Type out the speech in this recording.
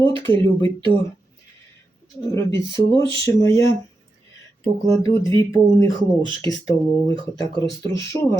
Солодке любить, то робіть солодшим, а я покладу 2 повних ложки столових, отак розтрушу.